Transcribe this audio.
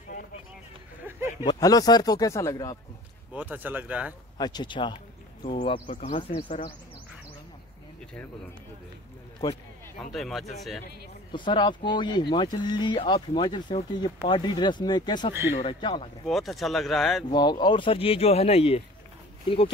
Hello sir, तो कैसा लग रहा है आपको? बहुत अच्छा लग रहा है। अच्छा, तो आप कहाँ से हैं सर? आप हम तो हिमाचल से हैं। तो सर आपको ये हिमाचली, आप हिमाचल से हो कि ये पार्टी ड्रेस में कैसा फील हो रहा है, क्या लग रहा है? बहुत अच्छा लग रहा है। वाह। और सर ये जो है ना, ये इनको।